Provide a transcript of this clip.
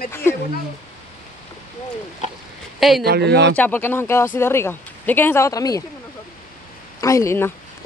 Ey, no, mucha, ¿por qué nos han quedado así de ricas? ¿De quién es esa otra mía? Ay, Lina.